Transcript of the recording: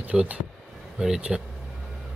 Вот, смотрите.